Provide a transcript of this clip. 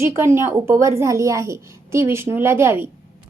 कन्या उपवर झाली आहे ती विष्णूला द्यावी.